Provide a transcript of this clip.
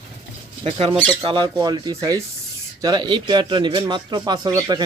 দেখার মতো colour, quality, size. যারা এই পেয়ারটা নেবেন মাত্র 5000 টাকা।